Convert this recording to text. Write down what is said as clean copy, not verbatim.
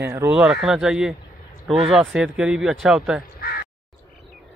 रोज़ा रखना चाहिए, रोज़ा सेहत के लिए भी अच्छा होता है।